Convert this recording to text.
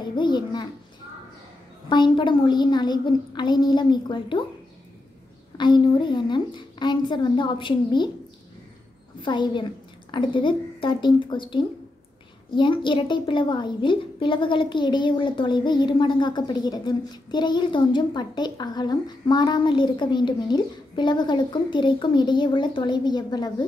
என்ன? பயன்படும் ஒளியின் அலைநீளம் equal to 500 nm. Answer வந்து option B 5m. அடுத்தது 13th question. Young இரட்டை பிளவு ஆய்வில் பிளவுகளுக்கு இடையே உள்ள தொலைவு இருமடங்காக்கப்படுகிறது. திரையில் தோன்றும் பட்டை அகலம் மாறாமல் இருக்க வேண்டுமெனில் பிளவுகளுக்கும் திரைக்கும் இடையே உள்ள தொலைவு எவ்வளவு?